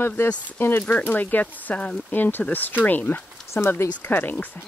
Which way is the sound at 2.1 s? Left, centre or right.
Left.